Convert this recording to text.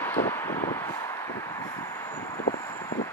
(no speech)